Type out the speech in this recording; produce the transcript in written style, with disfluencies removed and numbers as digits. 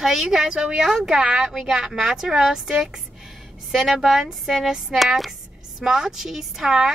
Tell you guys what we all got. We got mozzarella sticks, Cinnabon, Cinnasnacks, small cheese tot.